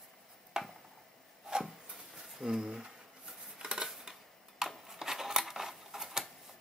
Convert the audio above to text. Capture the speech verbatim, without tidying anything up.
うん。